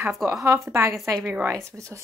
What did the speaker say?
I've got half the bag of savoury rice with sausage.